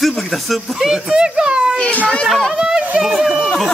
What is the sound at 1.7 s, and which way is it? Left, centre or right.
Speech, left.